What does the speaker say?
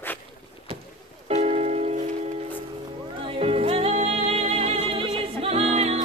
I raise my